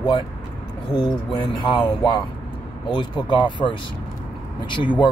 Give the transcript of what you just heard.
What, who, when, how, and why. Always put God first. Make sure you work.